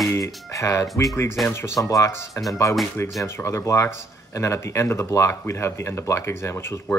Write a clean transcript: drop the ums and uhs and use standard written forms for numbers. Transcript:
We had weekly exams for some blocks and then bi-weekly exams for other blocks. And then at the end of the block, we'd have the end of block exam, which was worth